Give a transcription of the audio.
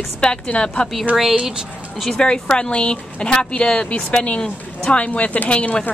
Expect in a puppy her age, and she's very friendly and happy to be spending time with and hanging with her.